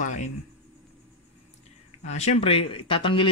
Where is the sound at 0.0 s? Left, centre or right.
Left.